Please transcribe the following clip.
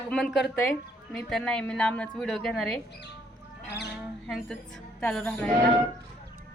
आगमन करतोय. मी तर नाही, मी लांबनच व्हिडिओ घेणार आहे. ह्यांचंच चालू राहणार आहे.